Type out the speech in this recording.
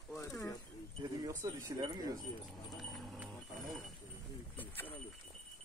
Dedim yoksa dişileri mi gözüküyor? Büyük büyükler alıyorsun.